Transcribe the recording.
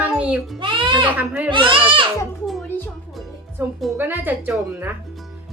มันจะทำให้เรือเราจม ชมพูดิชมพูดิ ชมพูก็น่าจะจมนะ